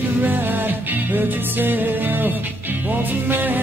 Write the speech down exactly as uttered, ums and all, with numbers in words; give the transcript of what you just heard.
Right, hurt yourself. Wants a man.